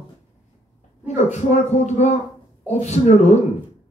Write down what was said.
그러니까 QR코드가 없으면은.